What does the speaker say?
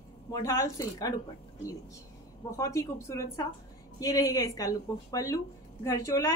Modal silk का दुपट्टा। ये देखिए बहुत ही खूबसूरत सा ये रहेगा इसका लुक ऑफ पल्लू। घरचोला